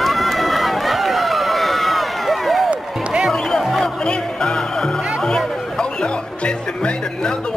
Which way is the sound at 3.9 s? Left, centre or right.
Centre.